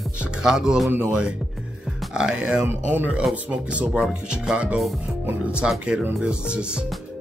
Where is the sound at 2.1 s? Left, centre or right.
Centre.